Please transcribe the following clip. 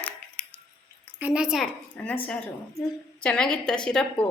ಅನ್ನ ಸಾರು. ಅನ್ನ ಸಾರು ಚೆನ್ನಾಗಿತ್ತ ಸಿರಪ್ಪು?